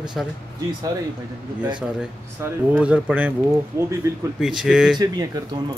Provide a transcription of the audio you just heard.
सारे? जी सारे ही भाईजान, ये सारे वो उधर पड़े हैं, वो भी बिल्कुल पीछे भी हैं करतून।